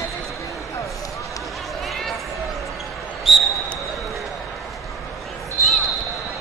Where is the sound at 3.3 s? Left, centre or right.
Centre.